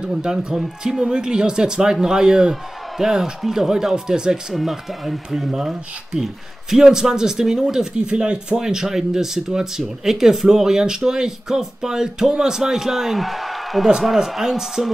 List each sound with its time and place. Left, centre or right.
0.0 s speech: centre
0.6 s speech: centre
1.0 s speech: centre
4.6 s speech: centre